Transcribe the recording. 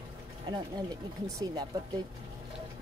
I don't know that you can see that, but the